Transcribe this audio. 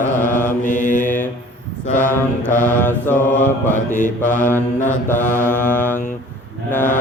Saṅghassopaṭipannataṃ.